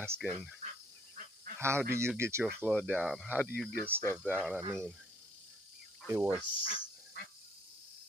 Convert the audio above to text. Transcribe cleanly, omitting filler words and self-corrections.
Asking, how do you get your floor down? How do you get stuff down? I mean, it was.